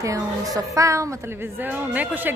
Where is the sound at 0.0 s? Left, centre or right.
Centre.